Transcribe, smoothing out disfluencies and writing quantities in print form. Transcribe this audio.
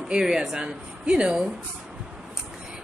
Areas and you know.